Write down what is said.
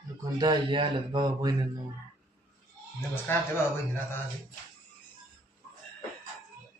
कोण दाजी आल्यात भावा बहिणींनो. नमस्कार आमच्या भावा बहिणीला आता.